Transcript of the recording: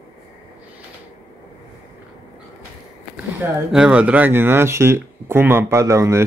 Da. Evo, dragi naši, kuma pada u.